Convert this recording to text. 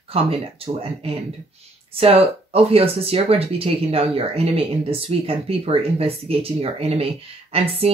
Coming to an end. So, Ophiuchus, you're going to be taking down your enemy in this week, and people are investigating your enemy and seeing.